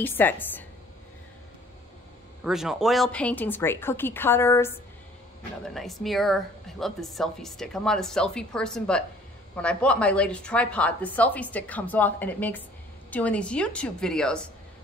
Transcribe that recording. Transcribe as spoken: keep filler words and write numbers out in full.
cents. Original oil paintings, great cookie cutters. Another nice mirror. I love this selfie stick. I'm not a selfie person, but when I bought my latest tripod, the selfie stick comes off and it makes doing these YouTube videos